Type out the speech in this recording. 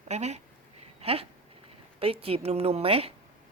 ไปไหม ฮะ ไปจีบหนุ่มๆไหม?